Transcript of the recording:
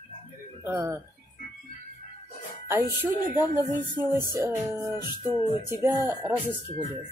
А еще недавно выяснилось, что тебя разыскивали.